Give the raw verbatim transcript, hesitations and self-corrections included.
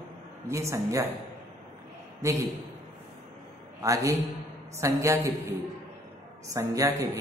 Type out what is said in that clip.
ये संज्ञा है। देखिए आगे संज्ञा के भेद। संज्ञा के भेद।